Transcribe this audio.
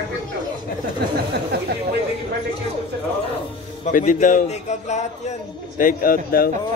Hindi pwedeng ibalik yun sa loob. Pwede daw. Take out lahat yan. Take out daw.